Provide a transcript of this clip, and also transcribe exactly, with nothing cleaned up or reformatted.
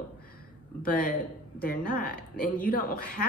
But they're not. And you don't have